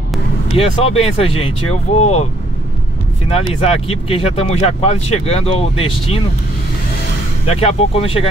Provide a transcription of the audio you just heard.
E é só benção, gente. Eu vou finalizar aqui porque já estamos já quase chegando ao destino. Daqui a pouco, quando chegar